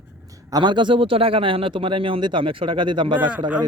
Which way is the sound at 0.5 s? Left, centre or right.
Right.